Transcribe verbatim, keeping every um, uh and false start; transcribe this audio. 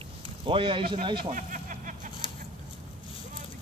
Oh yeah, he's a nice one.